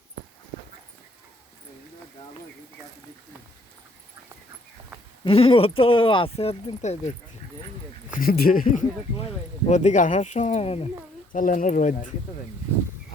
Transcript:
ও তো আছে একদিন, তাই দেখছি ওদিকে আসার সময় না, চলে না রোদ।